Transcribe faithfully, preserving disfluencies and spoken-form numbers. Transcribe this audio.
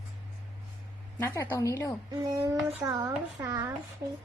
นับจากตรงนี้ลูก หนึ่งสองสามสี่